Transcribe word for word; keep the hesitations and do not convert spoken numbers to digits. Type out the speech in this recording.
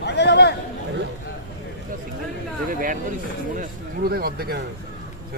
পুরো দেখ অর্ধেক।